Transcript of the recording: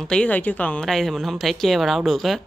Tí thôi chứ còn ở đây thì mình không thể chê vào đâu được á.